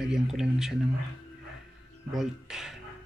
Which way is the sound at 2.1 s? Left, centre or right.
Centre.